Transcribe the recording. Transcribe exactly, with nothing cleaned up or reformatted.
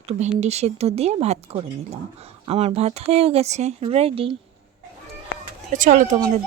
একটু ভেন্ডি সেদ্ধ দিয়ে ভাত করে নিলাম। আমার ভাত হয়েও গেছে, রেডি। তো চলো তোমাদের।